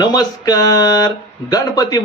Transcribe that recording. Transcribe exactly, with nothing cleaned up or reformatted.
नमस्कार, Ganpati.